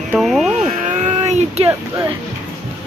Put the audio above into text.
โต อย่าเจ็บเลย